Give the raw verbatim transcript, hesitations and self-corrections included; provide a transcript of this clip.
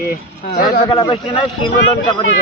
त्याच बघायला बसली ना, शिमलोनच्या मध्ये.